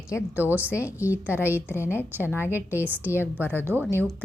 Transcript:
ದೋಸೆ ಈ ಥರ ಇದ್ರೇ ಚೆನ್ನಾಗಿ ಟೇಸ್ಟಿಯಾಗಿ ಬರೋದು. ನೀವು.